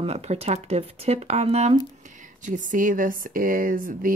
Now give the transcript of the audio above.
protective tip on them. As you can see, this is the